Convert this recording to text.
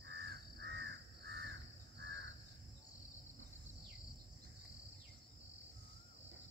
(no speech)